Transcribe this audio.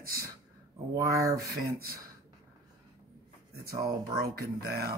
A wire fence. It's all broken down.